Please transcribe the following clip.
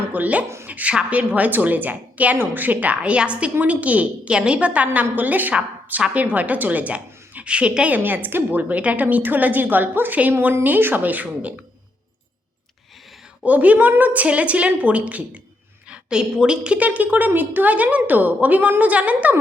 করলে সাপের ভয় চলে যায়। কেন সেটা, এই আস্তিক মুনি কে, কেনই বা তার নাম করলে সাপের ভয়টা চলে যায়, সেটাই আমি আজকে বলবো। এটা একটা মিথোলজির গল্প, সেই মন নিয়েই সবাই শুনবেন। অভিমন্যুর ছেলে ছিলেন পরীক্ষিত। তো এই পরীক্ষিতের কি করে মৃত্যু হয় জানেন তো? অভিমন্যু জানেন তো?